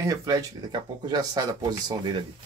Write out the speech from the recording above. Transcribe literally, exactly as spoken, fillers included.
Reflete, daqui a pouco já sai da posição dele ali.